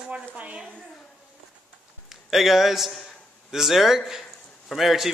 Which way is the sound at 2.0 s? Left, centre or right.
Centre.